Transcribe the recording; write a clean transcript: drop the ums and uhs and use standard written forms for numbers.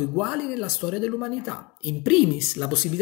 Uguali nella storia dell'umanità. In primis, la possibilità